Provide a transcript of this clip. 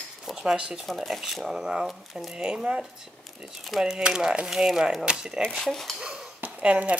Volgens mij is dit van de Action allemaal. En de Hema. Dit is volgens mij de Hema en Hema. En dan is dit Action. En dan heb